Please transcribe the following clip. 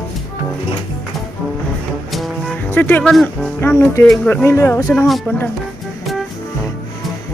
Sithik kon anu Dik, milih aku seneng apa ndang.